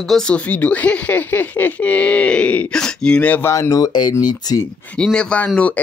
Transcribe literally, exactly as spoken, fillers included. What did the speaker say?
Go Sofido. You never know anything. You never know.